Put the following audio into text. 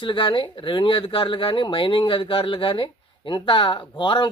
కానీ, రెవెన్యూ అధికారులు కానీ, మైనింగ్ అధికారులు కానీ ఇంత ఘోరం.